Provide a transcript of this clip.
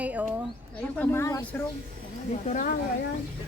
Oo. Ayun, kamay. Washroom. Dito raw, ayan.